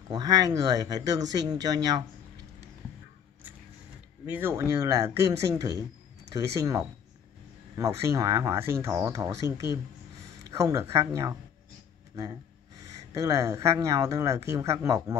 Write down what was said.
Của hai người phải tương sinh cho nhau. Ví dụ như là kim sinh thủy, thủy sinh mộc, mộc sinh hỏa, hỏa sinh thổ, thổ sinh kim, không được khác nhau. Đấy. Tức là khác nhau, tức là kim khắc mộc, mộc.